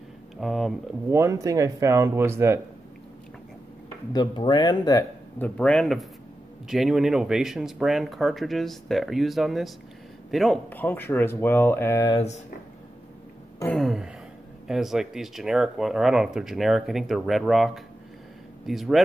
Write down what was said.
One thing I found was that the brand of Genuine Innovations brand cartridges that are used on this, they don't puncture as well as like these generic ones, or I don't know if they're generic. I think they're Red Rock. These Red